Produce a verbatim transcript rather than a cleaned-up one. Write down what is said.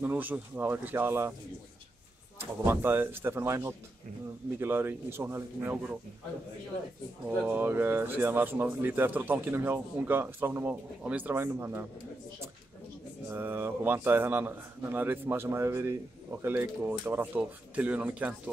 Úr þessu. Það var kannski aðallega okkur vantaði Steffen Weinhold, mikilvægur í, í sóknarleiknum hjá okkur og, og uh, síðan var svona lítið eftir á tankinum hjá unga stráknum á, á vinstra vængnum, þannig að uh, okkur vantaði þennan, þennan ryþma sem hefur verið í okkar leik og þetta var allt of tilviljunarkennt.